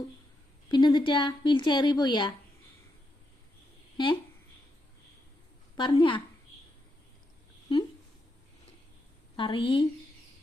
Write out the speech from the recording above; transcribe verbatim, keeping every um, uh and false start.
പിന്നെന്തിട്ടാ wheel ചെയറിൽ പോയാ? ഏ, പറഞ്ഞാ? പറയീ.